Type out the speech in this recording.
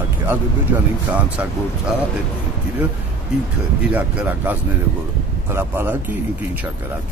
Ադրբեջանը ինքը հանցագործ է, այդ երկիրը, ինքը իր կրակածները որ հրապարակի, ինքը ինչա կրակել։